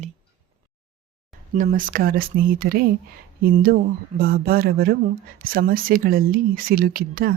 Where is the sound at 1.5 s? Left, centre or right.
Right.